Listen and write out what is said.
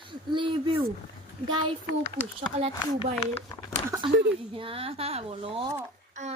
รีวิวไดฟูกุช็อกโกแลตดูไบ อะไรอ่ะโบโล